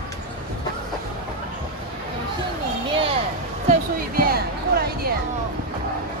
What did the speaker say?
有线里面，再说一遍，过来一点。